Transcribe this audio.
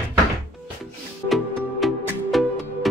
(no speech)